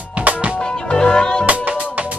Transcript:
And you find your